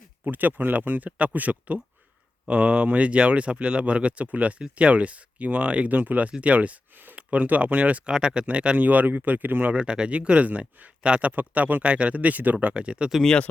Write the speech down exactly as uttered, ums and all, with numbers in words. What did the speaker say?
पुढच्या फंडला आपण इथं टाकू शकतो. म्हणजे ज्यावेळेस आपल्याला भरगच्च फुलं असतील त्यावेळेस किंवा एक दोन फुलं असतील त्यावेळेस. परंतु आपण यावेळेस का टाकत नाही, कारण U R B प्रक्रियेमुळे आपल्याला टाकायची गरज नाही. तर आता फक्त आपण काय करायचं, देशी दारू टाकायचे. तर तुम्ही या.